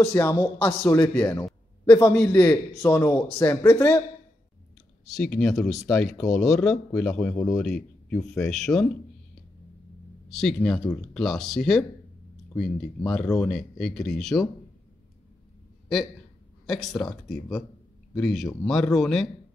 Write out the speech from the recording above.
Siamo a sole pieno. Le famiglie sono sempre tre. Signature Style Color, quella con i colori più fashion. Signature classiche, quindi marrone e grigio. E Extractive, grigio, marrone.